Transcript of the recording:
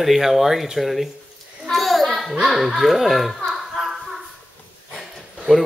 Trinity, how are you, Trinity? Good. Oh, good. What